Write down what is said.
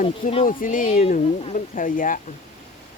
ซูลูซิลี่อยู่นั่นมันขยะ